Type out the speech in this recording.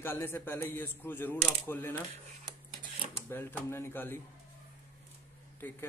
निकालने से पहले ये स्क्रू जरूर आप खोल लेना। बेल्ट हमने निकाली, ठीक है।